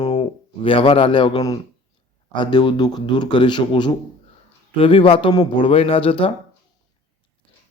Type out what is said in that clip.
વ્યવહાર આલ્યા વગર હું આ દેવ દુઃખ દૂર કરી શકું છું. તો એવી વાતોમાં ભોળવાઈ ના જતા.